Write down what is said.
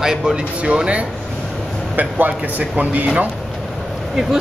A ebollizione per qualche secondino.